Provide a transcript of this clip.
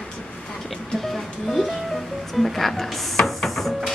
Kita tutup lagi. Sampai ke atas.